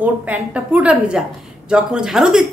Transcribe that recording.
ওর প্যান্টটা পুরোটা ভেজা। যখন ঝাড়ু দিচ্ছে।